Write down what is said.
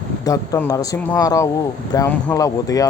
Doctor Narasimha Rao బ్రాహ్మణుల ఉదయాలు.